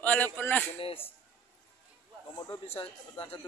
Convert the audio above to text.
Walaupun Jenis komodo bisa bertahan satu.